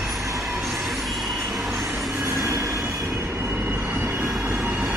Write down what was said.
(no speech)